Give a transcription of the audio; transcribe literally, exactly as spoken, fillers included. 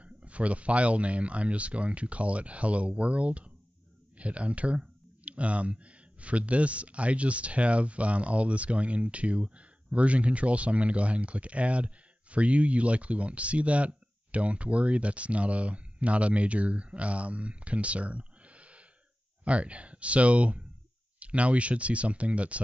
For the file name, I'm just going to call it Hello World. Hit enter. Um, for this, I just have um, all of this going into version control, so I'm gonna go ahead and click add. For you, you likely won't see that. Don't worry, that's not a not a major um, concern. All right, so now we should see something that says